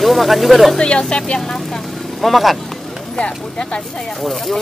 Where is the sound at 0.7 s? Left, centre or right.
Left.